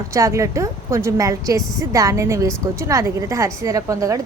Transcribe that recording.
Chocolate కొంచెం melt చేసేసి దాన్ని వేసుకోవచ్చు. నా దగ్గర అయితే హర్షీ సిరప్ ఉంది కాబట్టి.